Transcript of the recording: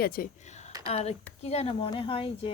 আছে। আর কি যেন মনে হয় যে।